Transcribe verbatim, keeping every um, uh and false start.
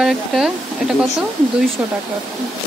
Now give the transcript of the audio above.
একটা, এটা কত? দুইশো টাকা।